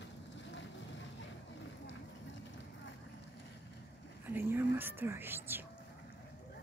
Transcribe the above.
Ale nie mam ostrości.